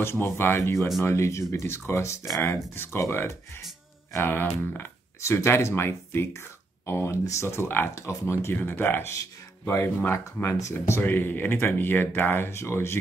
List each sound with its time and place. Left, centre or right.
0.0 s speech: left
2.5 s speech: left
8.5 s speech: left